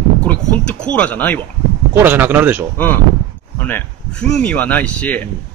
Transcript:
これほんとコーラじゃないわ。コーラじゃなくなるでしょ。うん。あのね、風味はないし、